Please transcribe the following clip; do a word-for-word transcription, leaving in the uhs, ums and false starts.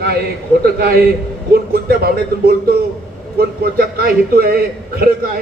काय आहे, खोटं काय आहे, कोण कोणत्या भावनेतून बोलतो, कोण कोणत्या काय हेतू आहे, खरं काय.